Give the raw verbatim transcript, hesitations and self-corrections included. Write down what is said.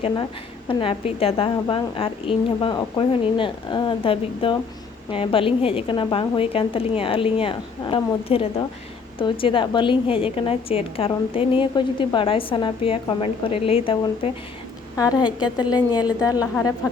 ᱠᱟᱱᱟ᱾ ᱢᱟᱱᱮ ᱟᱯᱮᱭᱤᱡ ᱫᱟᱫᱟ ᱦᱚᱸ ᱵᱟᱝ ᱟᱨ ᱤᱧ ᱦᱚᱸ ᱵᱟᱝ, ᱚᱠᱚᱭ ᱦᱚᱸ ᱱᱤᱱᱟᱹᱜ ᱫᱷᱟᱹᱵᱤᱡ ᱫᱚ ᱵᱟᱹᱞᱤᱧ ᱦᱮᱡ ᱟᱠᱟᱱᱟ, ᱵᱟᱝ ᱦᱩᱭ ᱟᱠᱟᱱ ᱛᱟᱹᱞᱤᱧᱟ ᱟᱹᱞᱤᱧᱟᱜ ᱢᱚᱫᱽᱫᱷᱮ ᱨᱮᱫᱚ᱾ ᱛᱚ ᱪᱮᱫᱟᱜ ᱵᱟᱹᱞᱤᱧ ᱦᱮᱡ ᱟᱠᱟᱱᱟ, ᱪᱮᱫ ᱠᱟᱨᱚᱱ ᱛᱮ, ᱱᱤᱭᱟᱹ ᱠᱚ ᱡᱩᱫᱤ ᱵᱟᱲᱟᱭ ᱥᱟᱱᱟ ᱯᱮᱭᱟ ᱠᱚᱢᱮᱱᱴ ᱠᱚᱨᱮ ᱞᱟᱹᱭ ᱛᱟᱵᱚᱱ ᱯᱮ᱾ ᱟᱨ ᱦᱮᱡ ᱠᱟᱛᱮ ᱞᱮ ᱧᱮᱞ ᱮᱫᱟ ᱞᱟᱦᱟᱨᱮ᱾